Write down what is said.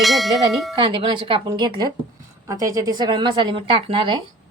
घेतलेत आणि कांदे पण असे कापून घेतलेत. आता याच्यात ते सगळे मसाले मी टाकणार आहे.